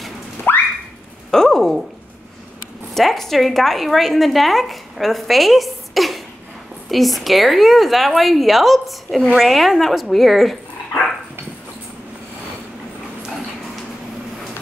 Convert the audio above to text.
Oh, Dexter, he got you right in the neck or the face? Did he scare you? Is that why you yelped and ran? That was weird.